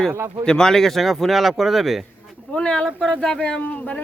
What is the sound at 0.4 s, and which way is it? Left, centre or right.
A man's voice, centre.